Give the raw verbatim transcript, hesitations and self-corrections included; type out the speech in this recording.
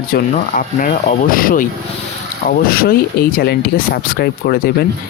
জন্য আপনারা অবশ্যই অবশ্যই এই চ্যানেলটিকে সাবস্ক্রাইব করে দেবেন।